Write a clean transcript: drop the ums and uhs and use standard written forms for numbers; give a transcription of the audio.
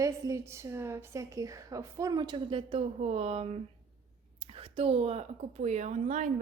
Безліч всяких формочок для того, хто купує онлайн.